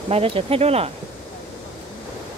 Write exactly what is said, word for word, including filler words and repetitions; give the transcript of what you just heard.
买的是太多了。